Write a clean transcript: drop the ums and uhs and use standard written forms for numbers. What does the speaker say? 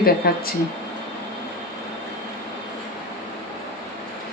দেখাচ্ছি।